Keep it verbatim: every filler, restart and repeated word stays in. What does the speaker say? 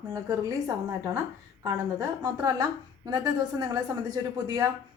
നിങ്ങൾക്ക് റിലീസ് ആവുന്നതായിട്ടാണ് കാണുന്നത്. മാത്രമല്ല, ഇന്നത്തെ ദിവസം നിങ്ങളെ സംബന്ധിച്ചൊരു പുതിയ